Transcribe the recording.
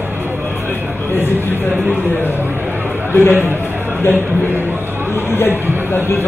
Et c'est une famille de gagnants. Il gagne tout, il gagne tout. Il a 2